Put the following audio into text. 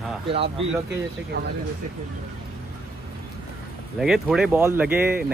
फिर आप भी लोग के जैसे हमारे जैसे खेल. लगे थोड़े बॉल लगे.